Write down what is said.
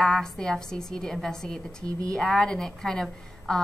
Asked the FCC to investigate the TV ad, and it kind of